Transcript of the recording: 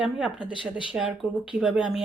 আমি আপনাদের সাথে শেয়ার করব কিভাবে আমি।